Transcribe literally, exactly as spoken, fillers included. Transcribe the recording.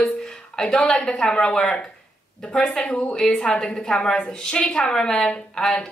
I don't like the camera work. The person who is handling the camera is a shitty cameraman, and